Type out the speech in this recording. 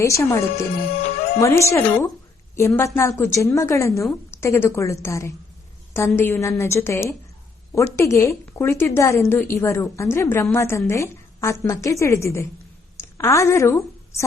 ಪ್ರವೇಶ ಮಾಡುತ್ತೇನೆ. ಮನುಷ್ಯರು 84 ಜನ್ಮಗಳನ್ನು ತೆಗೆದುಕೊಳ್ಳುತ್ತಾರೆ. ತಂದೆಯು ನನ್ನ ಜೊತೆ ಒಟ್ಟಿಗೆ ಕುಳಿತಿದ್ದಾರೆಂದು ಇವರು, ಅಂದರೆ ಬ್ರಹ್ಮ ತಂದೆ, ಆತ್ಮಕ್ಕೆ ತಿಳಿದಿದೆ. ಆದರೂ.